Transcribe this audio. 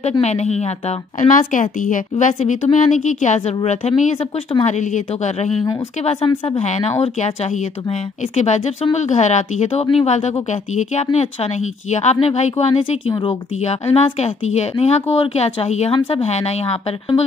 तक मैं नहीं आता। अलमास कहती है वैसे भी तुम्हें आने की क्या जरूरत है, मैं ये सब कुछ तुम्हारे लिए तो कर रही हूँ, उसके पास हम सब है ना, और क्या चाहिए तुम्हें। इसके बाद जब सुम्बुल घर आती है तो अपनी वालदा को कहती है कि आपने अच्छा नहीं किया, आपने भाई को आने से क्यों रोक दिया। अलमास कहती है नेहा को और क्या चाहिए, हम सब है ना यहाँ पर। सुम्बुल।